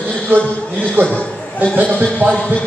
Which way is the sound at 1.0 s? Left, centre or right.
Left.